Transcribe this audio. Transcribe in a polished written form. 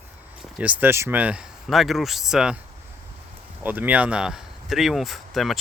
Jesteśmy na gruszce. Odmiana Triumph. Tutaj macie